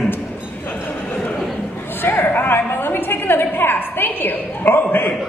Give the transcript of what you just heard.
Sure, all right, well, let me take another pass. Thank you. Oh, hey.